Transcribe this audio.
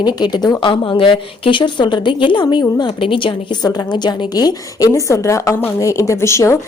கேட்டதும் ஆமாங்க, கிஷோர் சொல்றது எல்லாமே உண்மை அப்படின்னு ஜானகி சொல்றாங்க. ஜானகி என்ன சொல்றா? ஆமாங்க, இந்த விஷயம்